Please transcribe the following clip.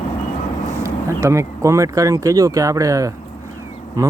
તમે કોમેન્ટ કરીને કહેજો કે આપણે.